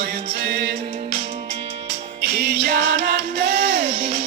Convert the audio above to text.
Ти, і я на небі.